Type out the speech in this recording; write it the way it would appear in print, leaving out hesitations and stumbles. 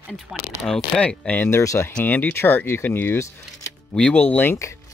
And 20 and a half. Okay, and there's a handy chart you can use. We will link.